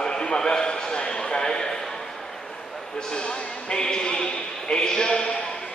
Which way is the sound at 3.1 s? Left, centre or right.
Left.